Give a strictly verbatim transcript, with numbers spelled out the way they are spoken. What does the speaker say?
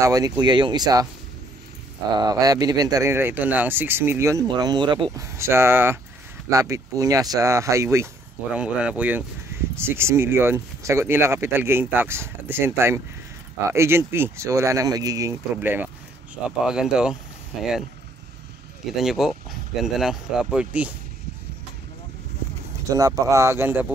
Asawa ni kuya yung isa. Uh, kaya binibenta rin nila ito ng six million. Murang-mura po sa lapit po niya sa highway. Murang-mura na po yung six million. Sagot nila capital gain tax, at the same time uh, agent fee. So wala nang magiging problema. So napakaganda oh. Ayan. Kita niyo po, ganda ng property. So napakaganda po.